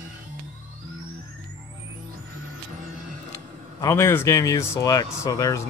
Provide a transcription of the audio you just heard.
I don't think this game uses select, so there's